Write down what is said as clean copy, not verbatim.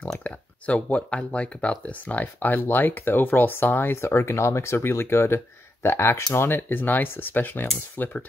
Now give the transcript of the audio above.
I like that. So what I like about this knife, I like the overall size, the ergonomics are really good. The action on it is nice, especially on this flipper.